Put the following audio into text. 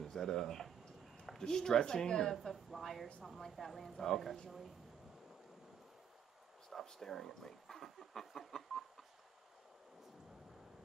Is that just Usually stretching? It's like if a fly or something like that lands on it usually. Stop staring at me.